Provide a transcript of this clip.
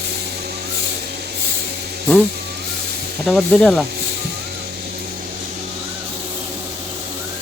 হুম, এটা বাদ দিলে।